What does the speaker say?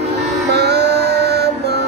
Mama.